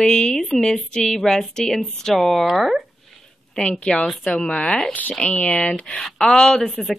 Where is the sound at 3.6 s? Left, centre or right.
Centre.